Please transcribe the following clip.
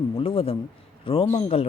முழுவதும் ரோமங்கள்.